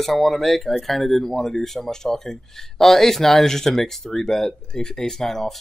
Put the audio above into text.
I want to make. I kind of didn't want to do so much talking. Ace 9 is just a mixed 3-bet. Ace 9 off.